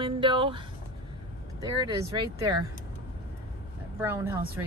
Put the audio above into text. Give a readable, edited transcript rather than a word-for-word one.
Window. There it is right there. That brown house right.